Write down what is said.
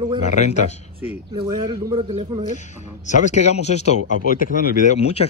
Las rentas. Sí. Le voy a dar el número de teléfono de él. Ajá. ¿Sabes qué? Hagamos esto. Ahorita que está en el video, mucha